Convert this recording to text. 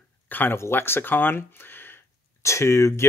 kind of lexicon to